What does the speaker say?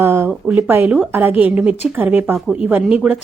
ఉల్లిపాయలు, అలాగే ఎండుమిర్చి, కరివేపాకు ఇవన్నీ కూడా.